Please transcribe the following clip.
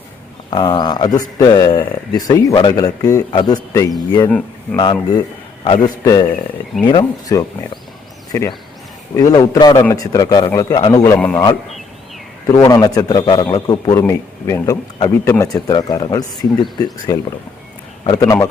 அதிர்ஷ்ட திசை வடகிழக்கு, அதிர்ஷ்ட எண் 4, அதிர்ஷ்ட நிறம் சிவப்பு நிறம். சரியா? இதில் உத்திராட நட்சத்திரக்காரங்களுக்கு அனுகூலமான நாள். திருவோண நட்சத்திரக்காரங்களுக்கு பொறுமை வேண்டும். அவிட்டம் நட்சத்திரக்காரங்கள் சிந்தித்து செயல்படும். அடுத்து நம்ம